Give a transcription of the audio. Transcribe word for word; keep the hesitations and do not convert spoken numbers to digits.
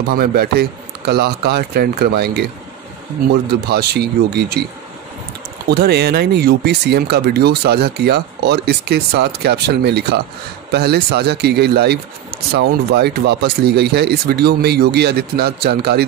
सभा में बैठे कलाकार ट्रेंड करवाएंगे मृदुभाषी योगी जी। उधर एएनआई ने यूपी सीएम का वीडियो साझा किया और इसके साथ कैप्शन में लिखा, पहले साझा की गई live sound bite वापस ली गई है। इस वीडियो में योगी आदित्यनाथ जानकारी।